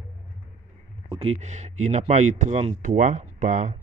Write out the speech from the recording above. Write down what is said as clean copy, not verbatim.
Ok, e n ap mare 33 pa.